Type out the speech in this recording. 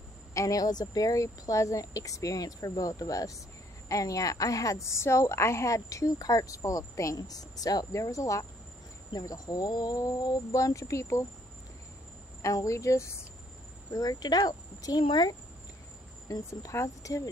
And it was a very pleasant experience for both of us. And yeah, I had two carts full of things. So there was a lot. There was a whole bunch of people. And we worked it out. Teamwork and some positivity.